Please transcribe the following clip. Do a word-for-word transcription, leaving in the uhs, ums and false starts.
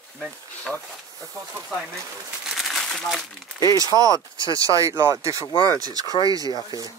Men- I, I can't stop saying mental. It's amazing. It is hard to say like different words. It's crazy up here.